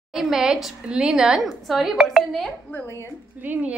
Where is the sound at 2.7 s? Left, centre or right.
Left.